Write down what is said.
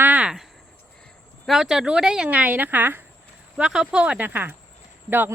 เราจะรู้ได้ยังไงนะคะ ว่าข้าวโพดนะคะ ดอก